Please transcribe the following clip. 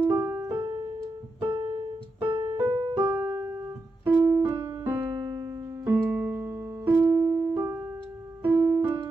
(no speech)